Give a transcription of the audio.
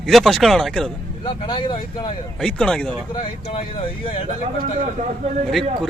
ಇದೇ ಫಸ್ಟ್ ಕಣ ಹಾಕಿರೋದು? ಇಲ್ಲ, ಕಣ ಆಗಿದೆ, ಐದು ಕಣ ಆಗಿದೆ. ಐದು ಕಣ ಆಗಿದಾವ? ಐದು ಕಣ ಆಗಿದೆ. ಈಗ ಎರಡಲ್ಲಿ ಫಸ್ಟ್ ಆಗಿದೆ. ಮರಿ ಕುರಿ.